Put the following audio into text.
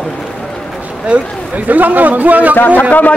여기서 한번 구하고. 자, 잠깐만.